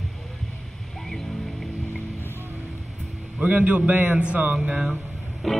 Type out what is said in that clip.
We're gonna do a band song now.